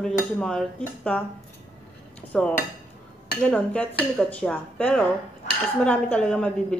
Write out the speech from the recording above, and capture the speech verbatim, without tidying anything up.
Sa mga artista. So, ganun, kahit sumikat siya. Pero, mas marami talaga mabibili.